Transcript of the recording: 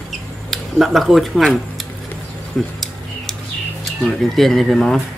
ដាក់ដោះគោឆ្ងាញ់យើងទាញនេះវាមក។